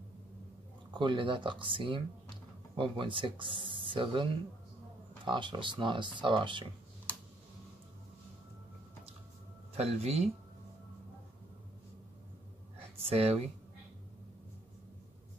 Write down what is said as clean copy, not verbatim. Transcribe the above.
كل ده تقسيم 1.67 في 10 أس ناقص 27. فال V هتساوي.